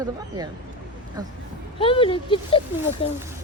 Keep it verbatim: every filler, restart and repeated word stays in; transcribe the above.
Var ya. Al. Öyle gitsek mi bakalım?